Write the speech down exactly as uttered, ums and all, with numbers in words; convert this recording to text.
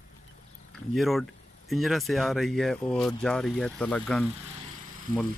ये रोड इंजरा से आ रही है और जा रही है तलागंग मुल्क।